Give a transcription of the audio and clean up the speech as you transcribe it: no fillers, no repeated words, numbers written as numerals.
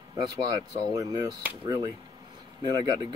That's why it's all in this, really. And then I got the